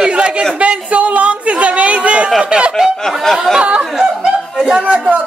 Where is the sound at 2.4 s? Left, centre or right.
Right.